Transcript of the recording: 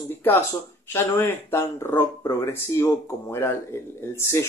Un discazo, ya no es tan rock progresivo como era el sello.